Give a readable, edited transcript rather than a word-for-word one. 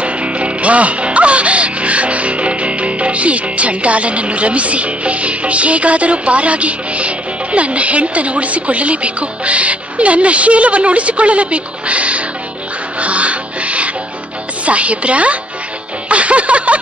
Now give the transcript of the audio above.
ಈ ಚಂಡಾಲನನ್ನು ರಮಿಸಿ ಹೇಗಾದರೂ ಪಾರಾಗಿ ನನ್ನ ಹೆಣ್ತನ ಉಳಿಸಿಕೊಳ್ಳಲೇಬೇಕು, ನನ್ನ ಶೀಲವನ್ನು ಉಳಿಸಿಕೊಳ್ಳಲೇಬೇಕು. ಸಾಹೇಬ್ರ.